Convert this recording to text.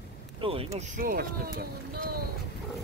Ой, ну що ж таке?